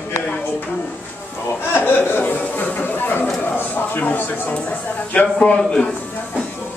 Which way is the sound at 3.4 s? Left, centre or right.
Left.